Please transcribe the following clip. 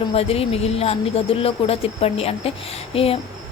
వదిలి మిగిలిన అన్ని గదుల్లో కూడా తిప్పండి. అంటే.